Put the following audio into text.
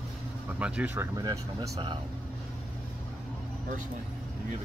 With my juice recommendation on this aisle. Personally, you give